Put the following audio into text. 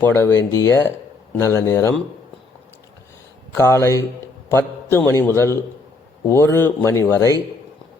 போட வேண்டிய நல்ல நேரம் காலை 10 மணி முதல் 1 மணி வரை.